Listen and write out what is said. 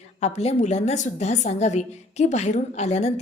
आपल्या मुलांना सुद्धा सांगावे की बाहेरून आल्यानंतर.